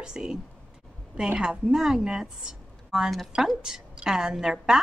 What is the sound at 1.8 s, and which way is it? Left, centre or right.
A woman's voice, centre.